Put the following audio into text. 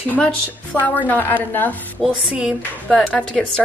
Too much flour, not add enough. We'll see, but I have to get started.